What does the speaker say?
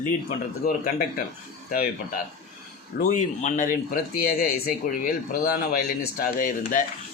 Lead பண்ணுறதுக்கு ஒரு conductor தேவைப்பட்டார். Louis மன்னரின் பிரத்யேக இசைக்குழுவில் பிரதான வயலினிஸ்டாக இருந்த.